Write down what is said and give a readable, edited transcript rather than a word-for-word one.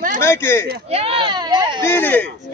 Maggie. Yeah. Lily.